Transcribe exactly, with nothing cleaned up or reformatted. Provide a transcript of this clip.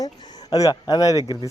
అదిగా అన్నయ్య దగ్గర.